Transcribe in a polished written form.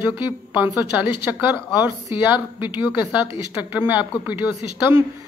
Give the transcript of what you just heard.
जो कि 540 चक्कर और CR PTO के साथ इस ट्रैक्टर में आपको PTO system.